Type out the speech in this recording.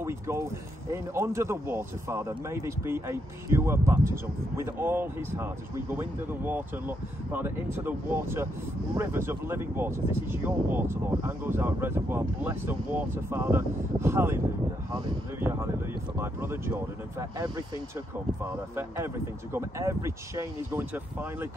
We go in under the water, Father, may this be a pure baptism with all his heart as we go into the water, Lord, Father, into the water, rivers of living water. This is your water, Lord. Anglezarke Reservoir, bless the water, Father. Hallelujah, hallelujah, hallelujah for my brother Jordan and for everything to come, Father, for everything to come. Every chain is going to finally